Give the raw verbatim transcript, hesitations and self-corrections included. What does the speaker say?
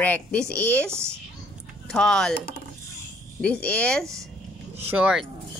Correct. This is tall. This is short.